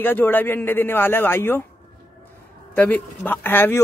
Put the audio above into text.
का जोड़ा भी अंडे देने वाला है भाइयों, तभी हैवी।